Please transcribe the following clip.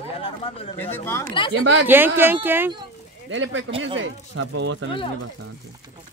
¿Quién va? ¿Quién? Dele pues, comience. Sapo, vos también tenés bastante.